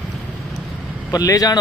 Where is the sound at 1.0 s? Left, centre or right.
Left.